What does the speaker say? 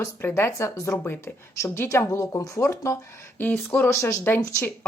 Прийдеться зробити, щоб дітям було комфортно. І скоро ще ж день.